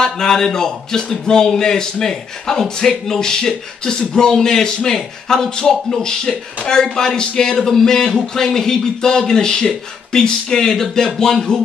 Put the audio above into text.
Not at all. Just a grown ass man. I don't take no shit. Just a grown ass man. I don't talk no shit. Everybody's scared of a man who claiming he be thugging and shit. Be scared of that one who